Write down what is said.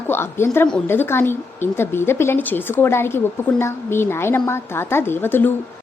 నాకు అభ్యంతరం ఉండదు. కాని ఇంత బీద పిల్లని చేసుకోవడానికి ఒప్పుకున్న మీ నాయనమ్మ తాత దేవతలు.